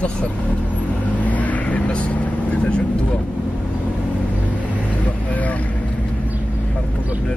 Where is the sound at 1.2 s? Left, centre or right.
Left.